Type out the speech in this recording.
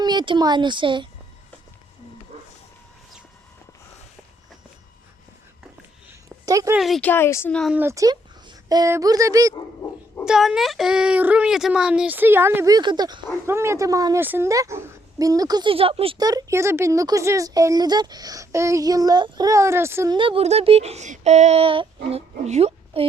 Yetimhanesi. Tekrar hikayesini anlatayım. Burada bir tane Rum yetimhanesi, yani Büyükada Rum yetimhanesinde 1964 ya da 1954 yılları arasında burada bir